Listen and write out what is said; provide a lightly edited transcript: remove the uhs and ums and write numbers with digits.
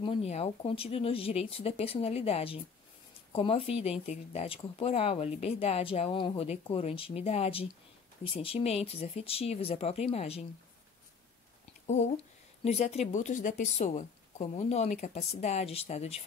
Patrimonial contido nos direitos da personalidade, como a vida, a integridade corporal, a liberdade, a honra, o decoro, a intimidade, os sentimentos afetivos, a própria imagem. Ou nos atributos da pessoa, como o nome, capacidade, estado de